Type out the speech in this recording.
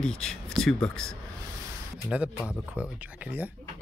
Each for $2. Another Barbour quilted jacket here.